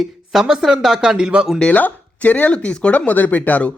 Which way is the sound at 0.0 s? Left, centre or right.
Centre.